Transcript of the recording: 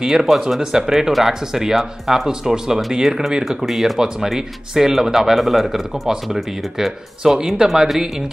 Earbuds வந்து separate ஒரு ஆக்சசரியா apple ஸ்டோர்ஸ்ல வந்து ஏற்கனவே இருக்கக்கூடிய இயர்பாட்ஸ் மாதிரி சேல்ல வந்து அவைலபிளா இருக்கிறதுக்கும் பாசிபிலிட்டி இருக்கு. ஸோ இந்த மாதிரி.